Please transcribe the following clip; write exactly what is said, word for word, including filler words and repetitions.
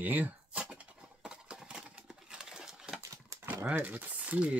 All right, let's see.